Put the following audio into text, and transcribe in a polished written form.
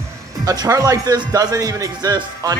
A chart like this doesn't even exist on